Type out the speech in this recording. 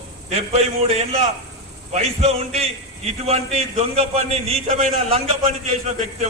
73 ఏళ్ల వయసులో ఉండి ఇటువంటి దొంగ పని, నీచమైన లంగ పని చేసిన వ్యక్తి.